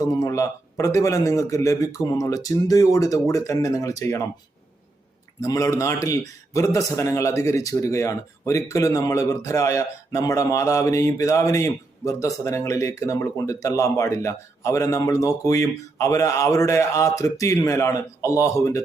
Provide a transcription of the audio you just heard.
നിന്നുള്ള പ്രതിഫലം നിങ്ങൾക്ക് ലഭിക്കുമെന്നുള്ള ചിന്തയോട് കൂടി തന്നെ നിങ്ങൾ ചെയ്യണം. നമ്മളോട് നാട്ടിൽ വൃദ്ധസദനങ്ങൾ അധികരിച്ചു വരികയാണ്. ഒരിക്കലും നമ്മൾ വൃദ്ധരായ നമ്മുടെ മാതാവിനെയും പിതാവിനെയും വൃദ്ധസദനങ്ങളിലേക്ക് നമ്മൾ കൊണ്ട് തള്ളാൻ പാടില്ല. അവരെ നമ്മൾ നോക്കുകയും അവരുടെ ആ തൃപ്തിയിന്മേലാണ് അള്ളാഹുവിന്റെ.